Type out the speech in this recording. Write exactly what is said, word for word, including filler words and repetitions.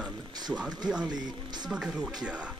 Suharti Ali sebagai Rokia.